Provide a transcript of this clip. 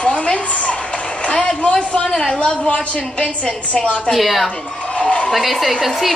Performance. I had more fun and I loved watching Vincent sing Locked Out of Heaven. Like I said, because he